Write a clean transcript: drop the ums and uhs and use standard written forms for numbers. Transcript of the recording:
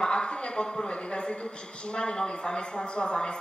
Aktívne podporuje diverzitu pri prijímaní nových zamestnancov a zamestnankyň.